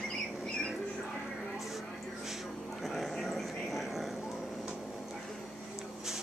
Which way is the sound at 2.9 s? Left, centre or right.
Centre.